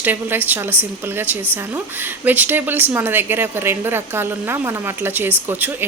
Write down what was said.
Vegetable rice చాలా సింపుల్గా చేశాను. వెజిటేబుల్స్ మన దగ్గర ఒక 2 రకాలున్నా మనం అట్లా చేసుకోవచ్చు.